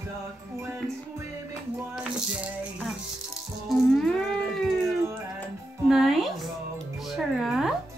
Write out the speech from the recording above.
Nice. Sarap.